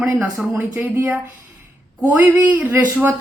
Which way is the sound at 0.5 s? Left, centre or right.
Right.